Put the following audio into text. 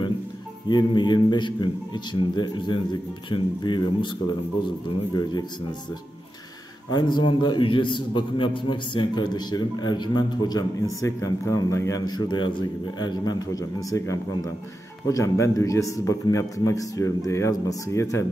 20-25 gün içinde üzerinizdeki bütün büyü ve muskaların bozulduğunu göreceksinizdir. Aynı zamanda ücretsiz bakım yaptırmak isteyen kardeşlerim Ercüment Hocam Instagram kanalından, yani şurada yazdığı gibi Ercüment Hocam Instagram kanalından "Hocam ben de ücretsiz bakım yaptırmak istiyorum" diye yazması yeterli.